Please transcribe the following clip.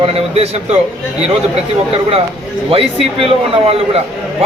అనే ఉద్దేశంతో ఈరోజు ప్రతి ఒక్కరు కూడా వైసీపీలో ఉన్న వాళ్ళు కూడా.